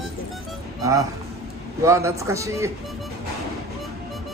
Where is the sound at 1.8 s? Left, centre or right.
Centre.